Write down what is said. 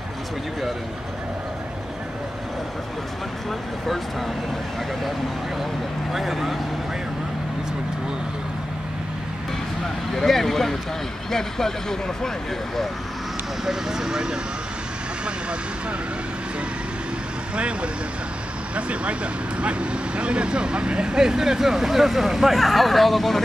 This one you got in it. The first time, I got that one. I got all of that. Right here, Ron. Right here, Ron. This one twine. Yeah, that wheel wasn't even turning. Yeah, because that wheel was on the frame. Yeah, right. That's it right there, Ron. I'm playing about 3 times. Right? I'm playing with it that time. That's it right there. Mike. Send that to him. Hey, send that to him. Send that to him. Mike. I was all up on the.